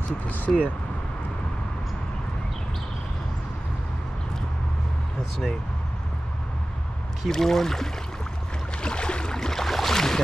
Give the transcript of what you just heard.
You can see it. That's neat. Keyboard.